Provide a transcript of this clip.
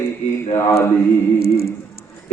Alim.